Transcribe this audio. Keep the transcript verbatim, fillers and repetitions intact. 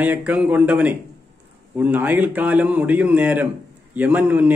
மயக்கங் கொண்டவனே, உன் ஆயுள் காலம் முடியும் நேரம் யமன் உன்னை.